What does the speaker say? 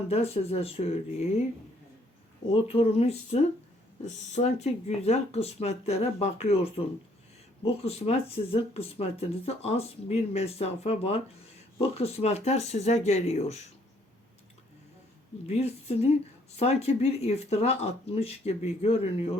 De size söyleyeyim. Oturmuşsun, sanki güzel kısmetlere bakıyorsun. Bu kısmet sizin kısmetinizi, az bir mesafe var. Bu kısmetler size geliyor. Birisini sanki bir iftira atmış gibi görünüyor.